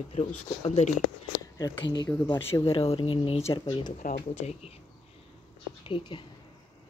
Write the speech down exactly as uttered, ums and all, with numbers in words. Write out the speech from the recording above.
फिर उसको अंदर ही रखेंगे, क्योंकि बारिशें वगैरह हो रही हैं, नई चारपाई तो ख़राब हो जाएगी। ठीक है।